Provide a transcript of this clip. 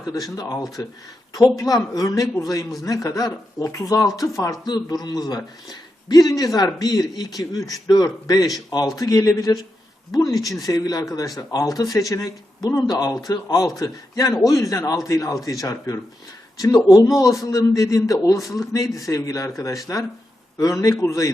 Arkadaşında 6. Toplam örnek uzayımız ne kadar? 36 farklı durumumuz var. Birinci zar 1, 2, 3, 4, 5, 6 gelebilir. Bunun için sevgili arkadaşlar 6 seçenek. Bunun da 6, 6. Yani o yüzden 6 ile 6'yı çarpıyorum. Şimdi olma olasılığını dediğinde olasılık neydi sevgili arkadaşlar? Örnek uzayın.